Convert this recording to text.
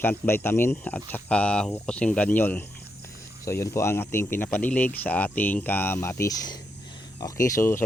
Plant vitamin at saka Wukusim granule. So yun po ang ating pinapadilig sa ating kamatis. Okay, so sa